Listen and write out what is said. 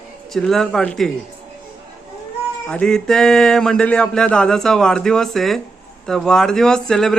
चिल्लर पार्टी. आणि इथे मंडळी, आपल्या दादाचा वाढदिवस आहे, तर वाढदिवस सेलिब्रेट.